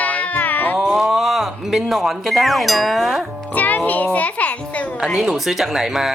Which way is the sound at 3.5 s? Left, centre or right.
Left.